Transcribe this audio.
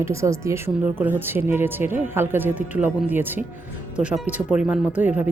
Tomato sauce দিয়ে সুন্দর করে হচ্ছে নেড়ে চেড়ে, হালকা যেহেতু একটু লবণ দিয়েছি, তো সব কিছু পরিমাণ মতো এভাবে।